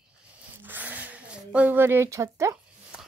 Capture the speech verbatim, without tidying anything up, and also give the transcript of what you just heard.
और ये छत है।